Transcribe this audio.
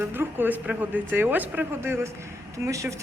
Вдруг колись пригодиться. І ось пригодилось, тому що в